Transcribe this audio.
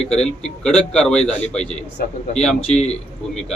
करेल, ती कडक कारवाई झाली पाहिजे, ही आमची भूमिका.